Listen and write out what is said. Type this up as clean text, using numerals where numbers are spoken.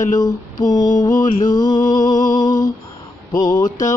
పువ్వులు పోత.